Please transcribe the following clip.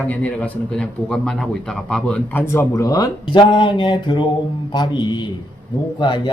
내려가서는 그냥 보관만 하고 있다가 밥은, 탄수화물은 위장에 들어온 밥이 녹아야.